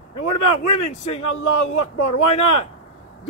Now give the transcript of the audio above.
And what about women saying Allahu Akbar? Why not?